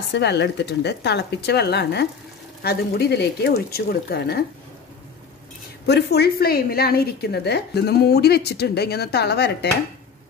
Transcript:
വെള്ളം എടുത്തിട്ടുണ്ട്, തിളപ്പിച്ച വെള്ളമാണ്. അതും കൂടി ഇതിലേക്ക് ഒഴിച്ചു കൊടുക്കുകയാണ്. ഇപ്പോൾ ഒരു ഫുൾ ഫ്ലെയിമിലാണ് ഇരിക്കുന്നത്. ഇതൊന്ന് മൂടി വെച്ചിട്ടുണ്ട്, ഇങ്ങനെ തള വരട്ടെ.